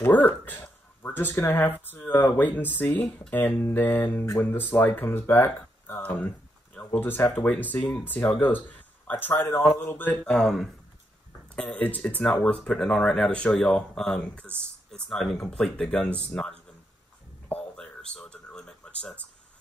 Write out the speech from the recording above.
Worked. We're just gonna have to wait and see, and then when the slide comes back, you know, we'll just have to wait and see how it goes. I tried it on a little bit, and it's not worth putting it on right now to show y'all, because it's not even complete. The gun's not even all there, so it doesn't really make much sense.